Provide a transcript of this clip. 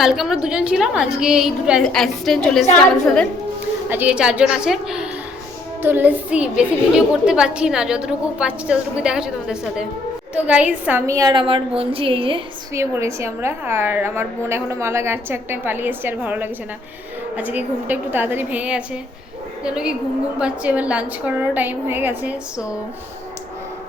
কালকে আমরা দুজন ছিলাম, আজকে এই দুটো অ্যাসিস্ট্যান্ট চলে এসেছে আমাদের সাথে, আজকে চারজন আছে। তো let's see, বেশি ভিডিও করতে পারছি না, যতটুকু পাচ্ছি ততটুকু দেখাচ্ছি তোমাদের সাথে। তো গাইস, আমি আর আমার বোনঝি এই যে শুয়ে পড়েছি আমরা, আর আমার বোন এখনো মালা গাচ্ছে, একটা পালিয়ে এসেছে, আর ভালো লাগছে না। আজকে ঘুমটা একটু তাড়াতাড়ি ভেঙে গেছে, যেন কি ঘুম ঘুম পাচ্ছে। এবার লাঞ্চ করারও টাইম হয়ে গেছে, সো।